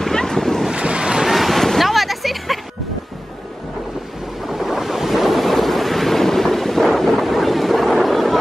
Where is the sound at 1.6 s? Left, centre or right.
Centre.